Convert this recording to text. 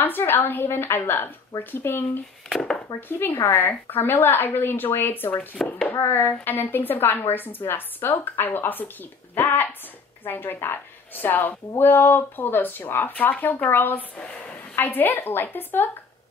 Monster of Ellenhaven, I love. We're keeping her. Carmilla, I really enjoyed, so we're keeping her. And then Things Have Gotten Worse Since We Last Spoke. I will also keep that because I enjoyed that. So we'll pull those two off. Rock Hill Girls, I did like this book.